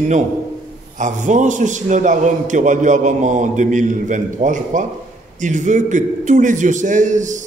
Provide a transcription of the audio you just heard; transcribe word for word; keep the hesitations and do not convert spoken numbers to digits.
Non. Avant ce synode à Rome qui aura lieu à Rome en deux mille vingt-trois, je crois, il veut que tous les diocèses